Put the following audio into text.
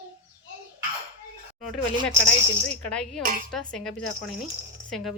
ನೋಡ್ರಿ, ಒಲಿ ಮ್ಯಾಗ ಕಡಾಯಿ ಇಟ್ಟಿನಿ ರೀ. ಈ ಕಡಾಯಿಗೆ ಒಂದಿಷ್ಟು ಶೇಂಗಾ ಬೀಜ ಹಾಕೊಂಡಿನಿ. ಶೇಂಗಾ.